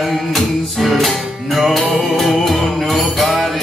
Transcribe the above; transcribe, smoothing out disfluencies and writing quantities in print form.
'Cause no, nobody.